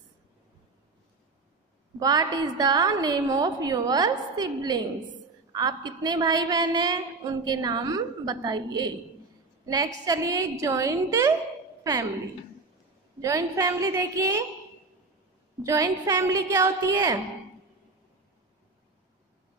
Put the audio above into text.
What is the name of your siblings? आप कितने भाई बहन हैं, उनके नाम बताइए। नेक्स्ट चलिए joint family. Joint family देखिए, जॉइंट फैमिली क्या होती है?